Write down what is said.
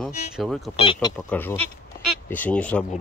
Ну, что выкопаю, то покажу, если не забуду.